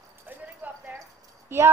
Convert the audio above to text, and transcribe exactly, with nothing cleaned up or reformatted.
Are you gonna go up there? Yeah.